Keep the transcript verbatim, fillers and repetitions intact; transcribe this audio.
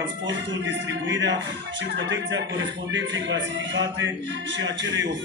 Transportul, distribuirea și protecția corespondenței clasificate și a celei.